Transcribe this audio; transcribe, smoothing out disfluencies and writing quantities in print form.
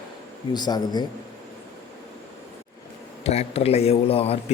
Use ஆகுது. டிராக்டரில் எவ்வளோ ஆர்பி.